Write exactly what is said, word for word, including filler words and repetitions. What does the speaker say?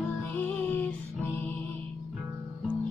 Leave me.